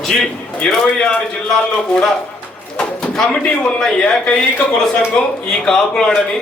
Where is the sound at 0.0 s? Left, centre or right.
Centre.